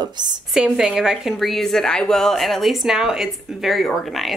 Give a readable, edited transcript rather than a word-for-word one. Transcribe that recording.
Same thing, if I can reuse it, I will, and at least now it's very organized.